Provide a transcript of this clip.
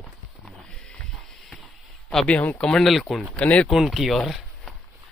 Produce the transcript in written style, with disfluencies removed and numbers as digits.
अभी हम कमंडल कुंड, कनेर कुंड की ओर।